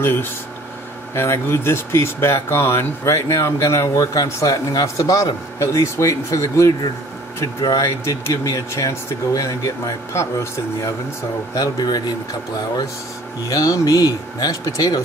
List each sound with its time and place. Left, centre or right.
0.0 s speech: left
7.8 s speech: left
11.5 s speech: left
13.5 s speech: left